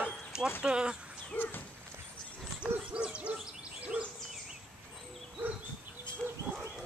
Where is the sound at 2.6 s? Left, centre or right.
Right.